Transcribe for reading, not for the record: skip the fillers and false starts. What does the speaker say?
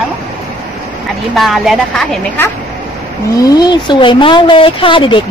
อันนี้บานแล้วนะคะ เห็นไหมคะ นี่สวยมากเลยค่ะเด็กๆ